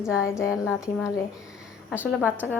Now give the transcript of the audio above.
যায়, যায় লাথি মারে। আসলে বাচ্চা।